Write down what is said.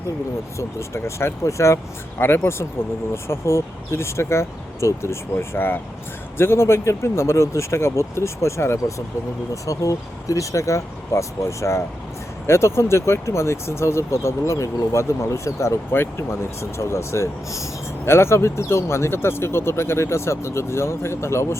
বিনিময় হচ্ছে 29 টাকা 60 পয়সা, 2.5% প্রণোদনা সহ 30 টাকা 34 পয়সা। যে কোনো ব্যাংকের পিন নাম্বারে 29 টাকা 32 পয়সা, 2.5% প্রণোদনা সহ 30 টাকা 5 পয়সা। এতক্ষণ যে কয়েকটি মানি এক্সচেঞ্জ হাউসের কথা বললাম, এগুলো বাদে মালয়েশিয়াতে আরও কয়েকটি money exchange house আছে। এলাকা ভিত্তিতে এবং মানিকাতে আজকে কত টাকা রেট আছে আপনার যদি জানা থাকে তাহলে অবশ্যই।